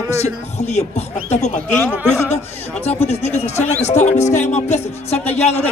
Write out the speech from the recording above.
Shit, holy above, on top of my game, I'm raising up. On top of these niggas, I shine like a star up the sky in my blessing. Santa Yala.